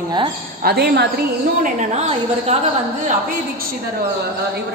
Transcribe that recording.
அதே மாதிரி இன்னொன்று என்னன்னா, இவருக்காக வந்து அபய தீட்சிதர் இவர்.